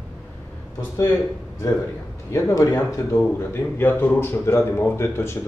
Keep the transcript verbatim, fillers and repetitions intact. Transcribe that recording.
Postoje dve varijante. Jedna varijanta je da ovo uradim, ja to ručno da radim ovde, to će da